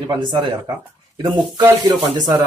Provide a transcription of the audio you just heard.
ഇനി പഞ്ചസാര ചേർക്കാം. ഇത് 3/4 കിലോ പഞ്ചസാര.